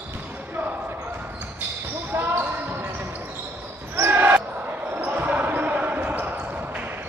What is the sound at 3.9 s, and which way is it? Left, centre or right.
Basketball bounce, right.